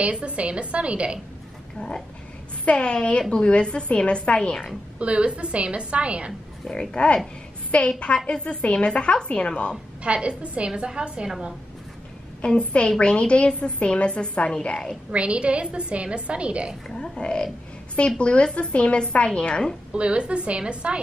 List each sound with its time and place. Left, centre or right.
0.0 s a woman's voice: right
1.8 s a woman's voice: centre
4.4 s a woman's voice: centre
4.9 s a woman's voice: right
6.7 s a woman's voice: centre
10.0 s a woman's voice: right
12.4 s a woman's voice: left
15.0 s a woman's voice: right
16.9 s a woman's voice: centre
19.9 s a woman's voice: right